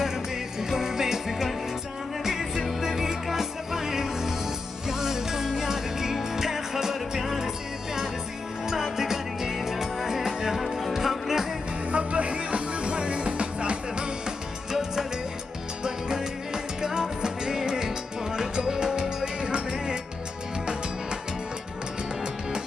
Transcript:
बेफिक्र बेफिक्र सा लगे जिंदगी का सफर। यार को यार की है खबर, प्यार से प्यार सी बात कर, ये जहाँ है जहाँ हम रहे अब वही उम्र भर। साथ हम जो चले बन गए काफिले, और कोई हमें।